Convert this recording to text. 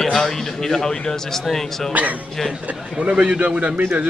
How he does his thing. So yeah. Whenever you're done with the media,